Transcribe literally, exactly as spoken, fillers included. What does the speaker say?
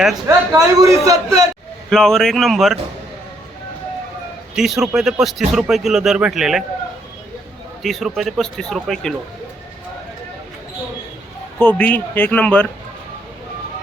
आज. फ्लॉवर एक नंबर, तीस रुपये ते पस्तीस रुपये किलो दर भेटलेला आहे. तीस रुपये ते पस्तीस रुपये किलो. कोबी एक नंबर.